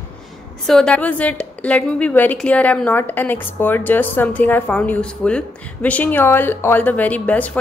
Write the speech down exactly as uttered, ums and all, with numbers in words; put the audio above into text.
So that was it. Let me be very clear, I'm not an expert, just something I found useful. Wishing you all all the very best for